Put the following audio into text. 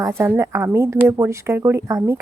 মাছ আনলে আমি ধুয়ে পরিষ্কার করি, আমি।